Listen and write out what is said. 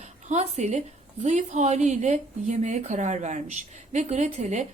Hansel'i zayıf haliyle yemeye karar vermiş ve Gretel'e.